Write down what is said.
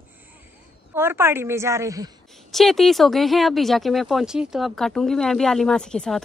और पहाड़ी में जा रहे हैं। 6:30 हो गए हैं, अभी जाके मैं पहुंची, तो अब काटूंगी मैं भी आली मासी के साथ।